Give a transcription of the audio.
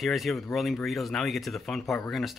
Here is here with rolling burritos. Now we get to the fun part. We're gonna start.